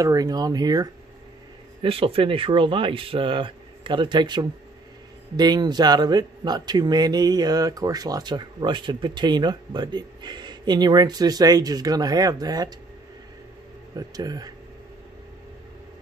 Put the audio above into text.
Lettering on here. This will finish real nice. Got to take some dings out of it. Not too many. Of course, lots of rusted patina, but any wrench this age is going to have that. But